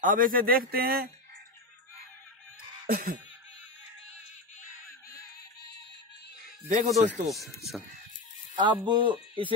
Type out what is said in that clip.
अब इसे देखते हैं। देखो दोस्तों, अब इसे।